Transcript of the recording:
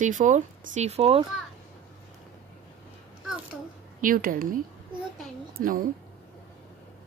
C4, C4. Auto. You tell me. You tell me. No.